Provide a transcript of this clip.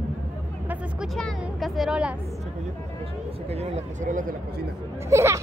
Se escuchan cacerolas. Se cayeron las cacerolas de la cocina.